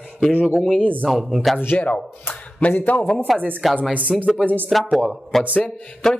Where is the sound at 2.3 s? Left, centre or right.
Left.